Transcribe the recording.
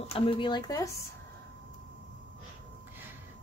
A movie like this.